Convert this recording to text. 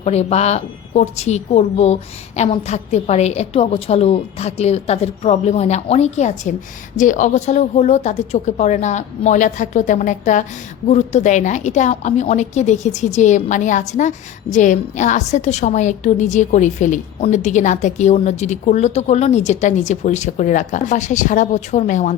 করে বা করছি করব এমন থাকতে পারে। একটু অগোছালো থাকলে তাদের প্রবলেম হয় না। অনেকে আছেন যে অগোছালো হলেও তাদের চোখে পড়ে না, ময়লা থাকলেও তেমন একটা গুরুত্ব দেয় না। এটা আমি অনেককে দেখেছি যে মানে আছে না যে আসছে তো সময় একটু নিজে করে ফেলি, অন্যের দিকে না তাকিয়ে, অন্য যদি করলো তো করলো, নিজেরটা নিজে পরিষ্কার করে রাখা। বাসায় সারা বছর মেহমান।